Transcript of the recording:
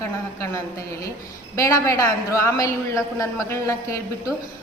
ಹಾಕೋಣ ಹಾಕೋಣ ಅಂತ ಹೇಳಿ ಬೇಡ ಬೇಡ ಅಂದರು. ಆಮೇಲೆ ಇವಳನ್ನ, ನನ್ನ ಮಗಳನ್ನ ಕೇಳಿಬಿಟ್ಟು.